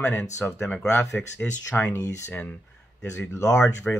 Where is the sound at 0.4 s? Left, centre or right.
Left.